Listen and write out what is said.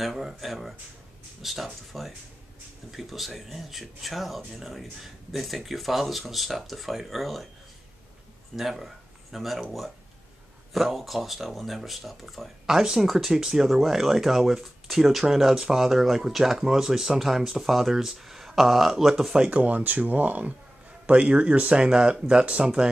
Never, ever stop the fight. And people say, man, it's your child, you know. They think your father's going to stop the fight early. Never, no matter what. At all cost, I will never stop a fight. I've seen critiques the other way, like with Tito Trinidad's father, like with Jack Mosley. Sometimes the fathers let the fight go on too long. But you're saying that that's something.